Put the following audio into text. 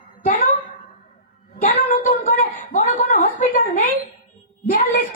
কেন কেন নতুন করে বড় কোনো হসপিটাল নেই? 42।